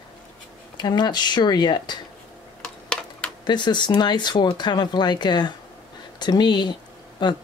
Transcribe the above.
I'm not sure yet. This is nice for kind of like a, to me, a